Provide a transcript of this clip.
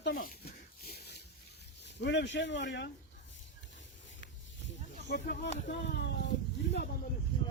Tamam. Böyle bir şey mi var ya? Köpek abi ta 20 adamlar üstüne.